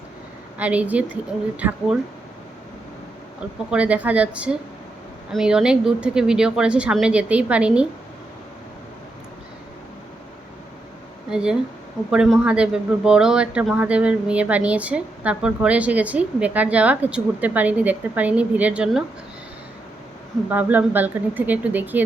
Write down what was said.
আর এই যে ঠাকুর অল্প করে দেখা যাচ্ছে। আমি অনেক দূর থেকে ভিডিও করেছি, সামনে যেতেই পারিনি। এই যে উপরে মহাদেব, বড় একটা মহাদেবের ইয়ে বানিয়েছে। তারপর ঘরে এসে গেছি, বেকার যাওয়া, কিছু ঘুরতে পারিনি, দেখতে পারিনি ভিড়ের জন্য। ভাবলাম বালকনি থেকে একটু দেখিয়ে।